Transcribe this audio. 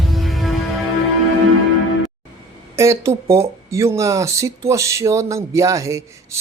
Ito po yung sitwasyon ng biyahe.